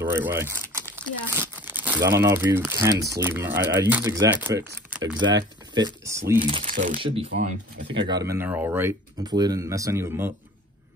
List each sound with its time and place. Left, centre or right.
0.0 s crumpling: centre
2.0 s speech: centre
6.7 s speech: right
7.0 s speech: right